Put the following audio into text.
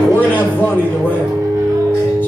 We're gonna have fun either way.